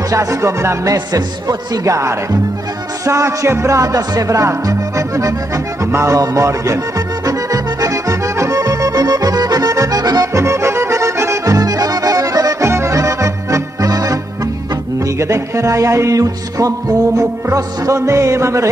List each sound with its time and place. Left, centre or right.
0.1 s speech: right
0.9 s speech: right
7.2 s accordion: right
10.4 s accordion: right
15.1 s speech: right